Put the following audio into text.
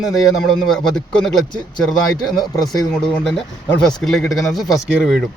എന്ത് ചെയ്യുക, നമ്മളൊന്ന് പതുക്കെ ഒന്ന് ക്ലച്ച് ചെറുതായിട്ട് ഒന്ന് പ്രസ് ചെയ്ത് കൊണ്ട് തന്നെ നമ്മൾ ഫസ്റ്റ് ഗിയറിലേക്ക് എടുക്കുന്ന ഫസ്റ്റ് ഗിയർ വീഴും.